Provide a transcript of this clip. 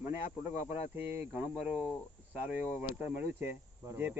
મને આ પ્રોડક્ટ વાપરવાથી ઘણો બધો સારો એવો વળતર મળ્યું છે. જે.